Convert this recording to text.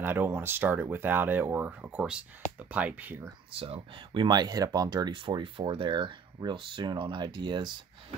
And I don't want to start it without it, or of course the pipe here. So we might hit up on Dirty 44 there real soon on ideas.